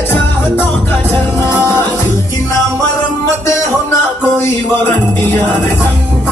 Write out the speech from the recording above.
चाहतों का झरना, दिल की ना मरम्मत हो ना कोई वारंटियां।